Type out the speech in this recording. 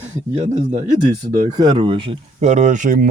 Я не знаю. Іди сюди, хороший, хороший.